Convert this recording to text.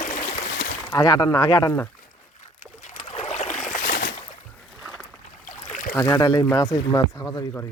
আগে আটান না, আগে আটান না, আগে আটালে মাছ মাছ ঝাপাঝাপি করে।